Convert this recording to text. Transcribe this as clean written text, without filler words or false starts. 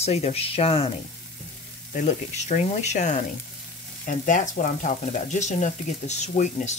See, they're shiny. They look extremely shiny. And that's what I'm talking about. Just enough to get the sweetness.